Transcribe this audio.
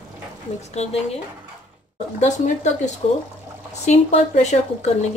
Mix कर देंगे। 10 minute तक इसको सिम पर प्रेशर कुक करने के।